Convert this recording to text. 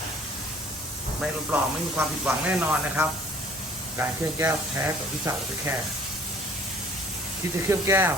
ไม่รับรองไม่มีความผิดหวังแน่นอนนะครับ การเคลือบแก้วแท้กับวิสาหแคร์ ที่จะเคลือบแก้ว